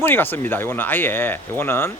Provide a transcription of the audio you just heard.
충분히 갔습니다. 요거는 아예 요거는.